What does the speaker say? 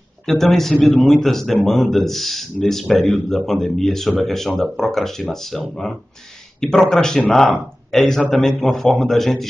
Eu tenho recebido muitas demandas nesse período da pandemia sobre a questão da procrastinação, não é? E procrastinar é exatamente uma forma da gente